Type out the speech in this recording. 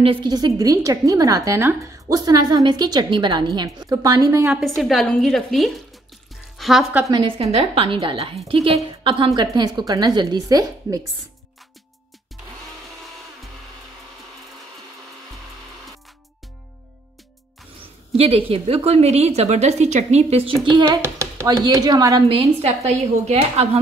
हमने इसकी जैसे ग्रीन चटनी बनाते हैं ना, उस तरह से हमें इसकी चटनी बनानी है। तो पानी मैं यहाँ पे सिर्फ डालूंगी रफली हाफ कप मैंने इसके अंदर पानी डाला है, ठीक है। अब हम करते हैं इसको करना जल्दी से मिक्स। ये देखिए बिल्कुल मेरी ज़बरदस्त ही चटनी पिस चुकी है और ये जो हमारा मेन स्टेप था ये हो गया है। अब हम